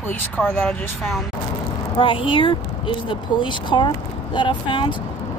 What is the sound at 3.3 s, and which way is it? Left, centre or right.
Speech, left.